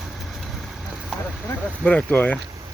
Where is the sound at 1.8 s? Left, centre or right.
Left.